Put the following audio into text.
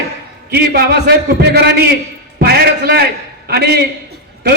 की बाबासाहेब कुपेकरांनी पाया रचलाय आणि.